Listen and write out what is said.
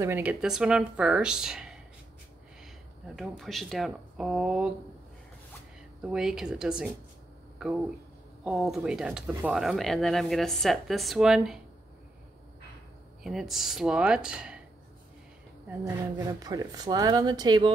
I'm going to get this one on first. Now don't push it down all the way because it doesn't go all the way down to the bottom. And then I'm going to set this one in its slot, and then I'm going to put it flat on the table.